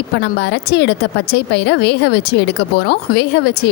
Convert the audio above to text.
இப்போ நம்ம அரைச்சி எடுத்த பச்சை பயிரை வேக வச்சு எடுக்க போகிறோம். வேக வச்சு